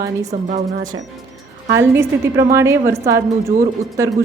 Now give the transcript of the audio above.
સંભાવના છે. હાલની સ્થિતિ પ્રમાણે વરસાદનું જોર ઉત્તર